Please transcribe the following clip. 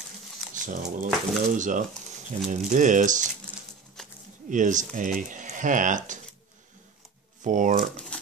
So we'll open those up. And then this is a hat for